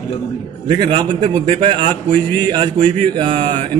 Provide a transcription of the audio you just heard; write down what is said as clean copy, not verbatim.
जरूरी है। लेकिन राम मंदिर मुद्दे पर आज कोई भी।